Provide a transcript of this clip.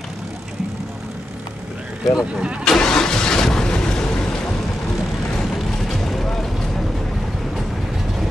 Propeller.